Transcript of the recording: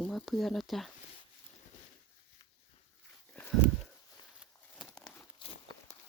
มาเผื่อเนาะจ้ะ